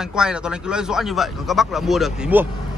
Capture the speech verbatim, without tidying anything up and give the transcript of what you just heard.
Anh quay là Tuấn Anh cứ nói rõ như vậy, còn các bác là mua được thì mua.